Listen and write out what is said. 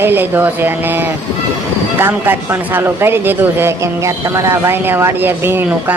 લઈ લીધો છે અને કામકાજ પણ ચાલુ કરી દીધું છે, કેમ કે તમારા ભાઈને વાડીએ ભીનું કામ.